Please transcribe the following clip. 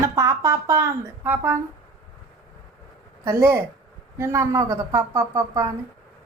పాప అంది. పాప తల్లి నిన్న అన్నావు కదా పాప పాప అని.